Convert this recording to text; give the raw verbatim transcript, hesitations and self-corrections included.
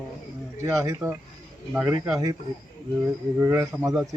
जे आहेत नागरिक आहेत एक वेगवेगळ्या समाजाचे.